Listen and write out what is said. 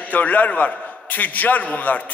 Sektörler var. Tüccar bunlar.